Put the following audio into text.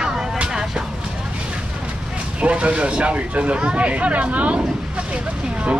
说真的，香鱼真的不便宜。